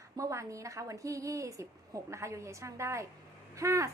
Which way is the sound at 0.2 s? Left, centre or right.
Right.